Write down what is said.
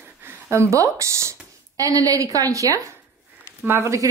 Een box en een ledikantje. Maar wat ik jullie